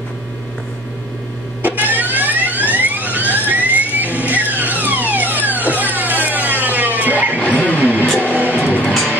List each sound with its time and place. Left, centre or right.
1.6 s power windows: right
2.7 s vehicle: right
7.4 s music: right